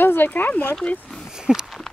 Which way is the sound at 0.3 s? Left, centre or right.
Left.